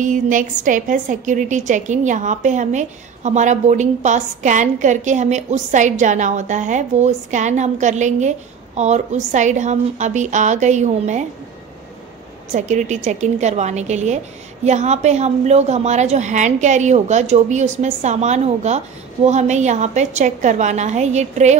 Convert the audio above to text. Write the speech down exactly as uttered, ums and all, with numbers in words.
Next step है security check in. यहाँ पे हमें हमारा boarding pass scan करके हमें उस साइड जाना होता है। वो स्कैन हम कर लेंगे और उस साइड हम अभी आ गई हूँ मैं security check in करवाने के लिए। यहाँ पे हम लोग हमारा जो हैंड कैरी होगा, जो भी उसमें सामान होगा, वो हमें यहाँ पे चेक करवाना है। ये ट्रे।